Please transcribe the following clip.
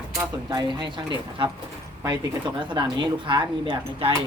ก็สนใจให้ช่างเดชนะครับ ไปติดกระจกลักษณะนี้ลูกค้ามีแบบในใจ